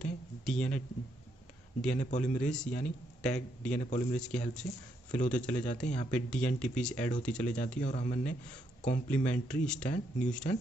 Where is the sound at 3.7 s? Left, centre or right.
Left.